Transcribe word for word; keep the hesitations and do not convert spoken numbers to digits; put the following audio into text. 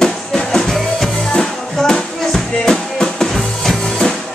I said, baby, I'm hypocrisy.